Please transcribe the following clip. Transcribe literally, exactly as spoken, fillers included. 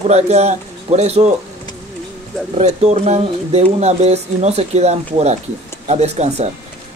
Por acá, por eso retornan de una vez y no se quedan por aquí a descansar.